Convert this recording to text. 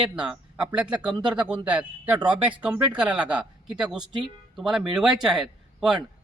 आहेत ना, आपल्यातल्या कमतरता कोणत्या आहेत, त्या ड्रॉबॅक्स कंप्लीट करायला लागा की त्या गोष्टी तुम्हाला मिळवायच्या आहेत. पण.